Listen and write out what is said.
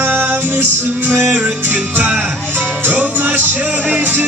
Miss American Pie. Drove my Chevy to